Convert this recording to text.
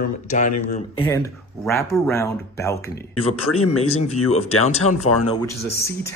Dining room, and wraparound balcony. You have a pretty amazing view of downtown Varna, which is a sea